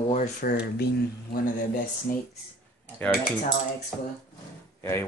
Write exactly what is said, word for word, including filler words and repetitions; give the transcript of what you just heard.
Award for being one of the best snakes at the Yeah, our king- Reptile Expo. Yeah, he